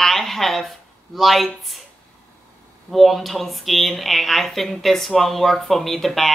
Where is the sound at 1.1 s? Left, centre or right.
Centre.